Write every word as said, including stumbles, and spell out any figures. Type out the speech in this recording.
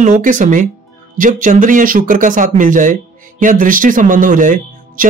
नौ के समय जब चंद्र या शुक्र का साथ मिल जाए या दृष्टि संबंध हो जाए।